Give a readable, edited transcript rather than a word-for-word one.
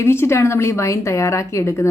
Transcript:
വേവിച്ചിട്ടാണ് നമ്മൾ ഈ വൈൻ തയ്യാറാക്കി എടുക്കുന്നത്.